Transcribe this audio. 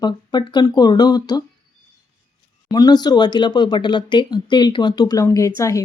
पटकन कोरडं होतं. म्हणून सुरुवातीला पोळपाटाला तेल किंवा तूप लावून घ्यायचं आहे.